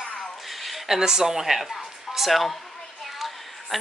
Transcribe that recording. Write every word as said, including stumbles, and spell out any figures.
And this is all I have. So.